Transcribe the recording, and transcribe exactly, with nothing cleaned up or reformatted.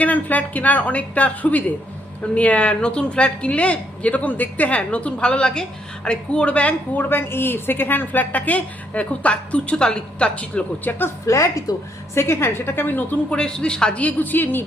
Second hand flat কেনার অনেকটা সুবিধে। নতুন ফ্ল্যাট কিনলে যেরকম দেখতে, হ্যাঁ, নতুন ভালো লাগে। আর এই কুয়োর ব্যাংক কুয়োর ব্যাংক এই সেকেন্ড হ্যান্ড ফ্ল্যাটটাকে খুব তুচ্ছ তাচ্ছিল্য করছে। একটা ফ্ল্যাটই তো সেকেন্ড হ্যান্ড, সেটাকে আমি নতুন করে যদি সাজিয়ে গুছিয়ে নিই।